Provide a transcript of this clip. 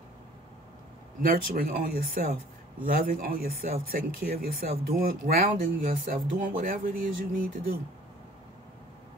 Nurturing on yourself, loving on yourself, taking care of yourself, grounding yourself, doing whatever it is you need to do.